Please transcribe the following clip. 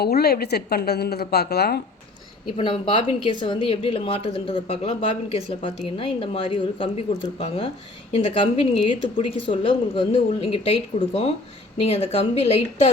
உள்ளே எப்படி செட் பண்ணுறதுன்றதை பார்க்கலாம். இப்போ நம்ம பாபின் கேஸை வந்து எப்படி இதில் மாட்டுறதுன்றதை பார்க்கலாம். பாபின் கேஸில் பார்த்தீங்கன்னா இந்த மாதிரி ஒரு கம்பி கொடுத்துருப்பாங்க. இந்த கம்பி நீங்கள் இழுத்து பிடிக்க சொல்ல உங்களுக்கு வந்து இங்கே டைட் கொடுக்கும். நீங்கள் அந்த கம்பி லைட்டாக.